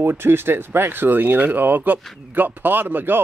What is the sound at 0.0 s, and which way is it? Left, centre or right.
Speech, right.